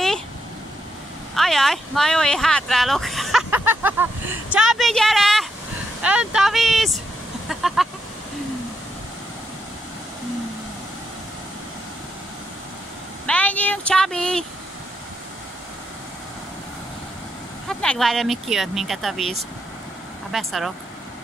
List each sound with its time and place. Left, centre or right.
1.3 s speech: centre
13.3 s speech: centre
17.6 s speech: centre